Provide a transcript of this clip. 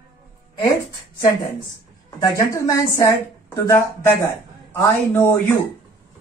Eighth sentence. The gentleman said to the beggar, "I know you."